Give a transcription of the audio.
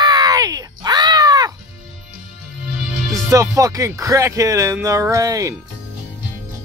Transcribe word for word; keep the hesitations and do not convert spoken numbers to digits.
Ah! Just a fucking crackhead in the rain.